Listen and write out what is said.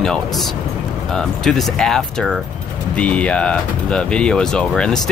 Notes. Do this after the video is over. And the